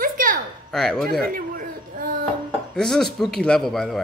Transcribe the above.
Let's go. All right, we'll do it. This is a spooky level, by the way.